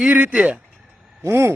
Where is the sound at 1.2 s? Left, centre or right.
Right.